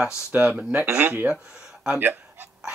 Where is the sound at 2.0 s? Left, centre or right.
Right.